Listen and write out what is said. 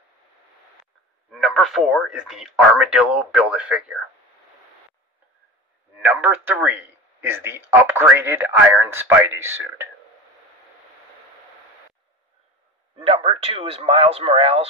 Number 4 is the Armadillo Build-A-Figure. Number 3 is the upgraded Iron Spidey suit. Number 2 is Miles Morales.